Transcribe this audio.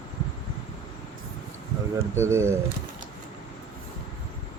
அதுக்கு அடுத்தது.